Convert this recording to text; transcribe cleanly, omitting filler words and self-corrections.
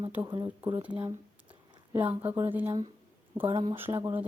মতো হলুদ গুঁড়ো দিলাম, লঙ্কা গুঁড়ো দিলাম, গরম মশলা গুঁড়ো।